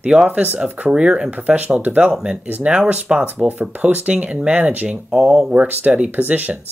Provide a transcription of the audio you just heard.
The Office of Career and Professional Development is now responsible for posting and managing all work-study positions.